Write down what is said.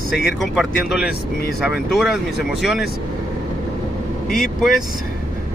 Seguir compartiéndoles mis aventuras, mis emociones. Y pues.